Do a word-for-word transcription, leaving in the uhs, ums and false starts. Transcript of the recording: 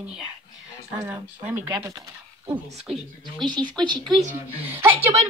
Here. I don't know. Let me grab it. Ooh, squishy, squishy, squishy, squishy. Hey,